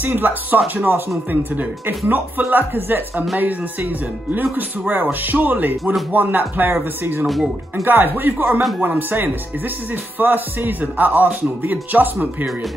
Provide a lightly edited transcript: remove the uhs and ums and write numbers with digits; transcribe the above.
Seems like such an Arsenal thing to do. If not for Lacazette's amazing season, Lucas Torreira surely would have won that Player of the Season award. And guys, what you've got to remember when I'm saying this is this is his first season at Arsenal, the adjustment period.